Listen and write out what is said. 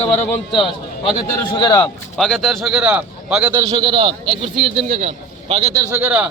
1250, পাকে 1300 গ্রাম, পাকে 1300 গ্রাম, পাকে 1300 গ্রাম। একবার সিগারেট দিন কাকা। পাকে 1300 গ্রাম।